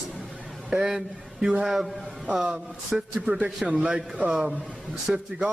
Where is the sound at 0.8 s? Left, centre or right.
Centre.